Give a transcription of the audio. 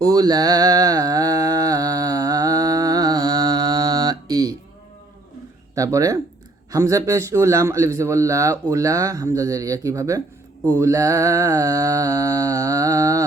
উলা ই। তারপরে হামজা পেশ উলাম আলিফ জবর লা উলা হামজা জের একইভাবে উলা।